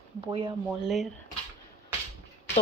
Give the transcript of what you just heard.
Voy a moler.